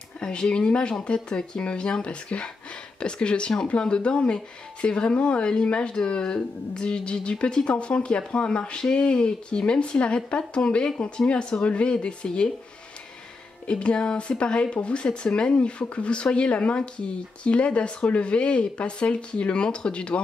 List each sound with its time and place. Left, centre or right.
0.2 s speech: left
13.7 s speech: left